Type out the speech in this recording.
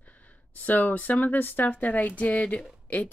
So some of the stuff that I did, it